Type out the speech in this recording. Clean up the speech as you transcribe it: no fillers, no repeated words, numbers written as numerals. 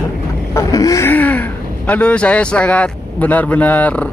Aduh, saya sangat benar-benar.